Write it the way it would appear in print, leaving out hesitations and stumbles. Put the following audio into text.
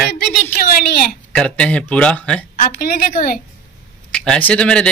भी देखे हुए नहीं है। करते हैं पूरा है। आपने नहीं देखे हुए? ऐसे तो मेरे।